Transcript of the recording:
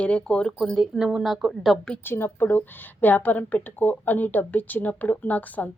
వేరే కోరుకుంది. నువ్వు నాకు డబ్బు ఇచ్చినప్పుడు, వ్యాపారం పెట్టుకో అని డబ్బు ఇచ్చినప్పుడు నాకు.